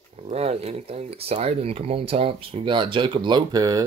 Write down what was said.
All right, anything exciting? Come on, Topps. We got Jacob Lopez.